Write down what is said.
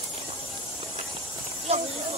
又不是。